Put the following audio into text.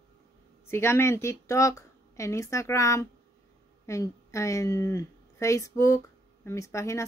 Síganme en TikTok, en Instagram, en Facebook, en mis páginas.